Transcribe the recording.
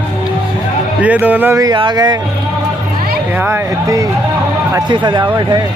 ये दोनों भी आ गए। यहाँ इतनी अच्छी सजावट है।